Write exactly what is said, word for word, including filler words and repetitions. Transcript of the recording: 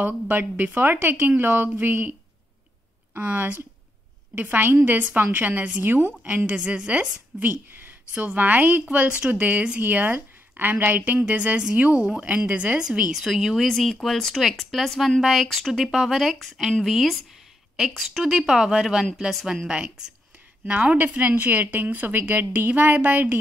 But before taking log, we uh, define this function as u and this is as v. So y equals to this, here I am writing this as u and this is v. So u is equals to x plus one by x to the power x and v is x to the power one plus one by x. Now differentiating, so we get dy by